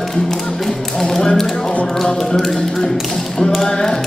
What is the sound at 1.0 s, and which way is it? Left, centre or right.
Tap, centre.